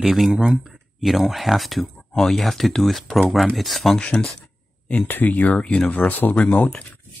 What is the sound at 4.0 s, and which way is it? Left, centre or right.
Speech, centre.